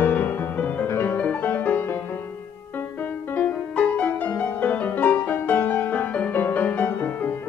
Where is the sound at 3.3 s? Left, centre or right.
Centre.